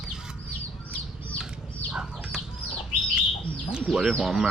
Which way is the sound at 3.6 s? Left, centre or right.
Right.